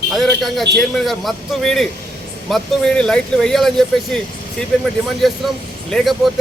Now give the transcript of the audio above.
అదే రకంగా చైర్మన్ గారు మత్తు వీడి లైట్లు వేయాలని చెప్పేసి సిపిఎం డిమాండ్ చేస్తున్నాం. లేకపోతే.